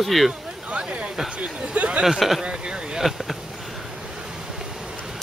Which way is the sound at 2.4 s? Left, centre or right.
Centre.